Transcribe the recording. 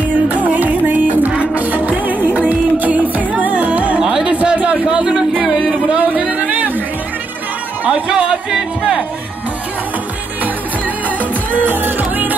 Değmeyin, değmeyin keyfime. Haydi Serdar, kaldır bakayım elini. Bravo gelinim. Acı acı içme. Bugün benim düğündür.